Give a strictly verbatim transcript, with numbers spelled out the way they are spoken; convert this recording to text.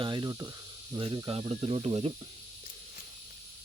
കായിലോട്ട് വരും, കാപിടത്തിലോട്ട് വരും.